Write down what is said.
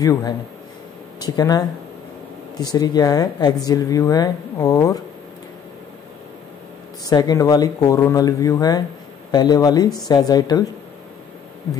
View है, ठीक है ना। तीसरी क्या है, एक्सियल व्यू है, और सेकंड वाली कोरोनल व्यू है, पहले वाली सैजाइटल।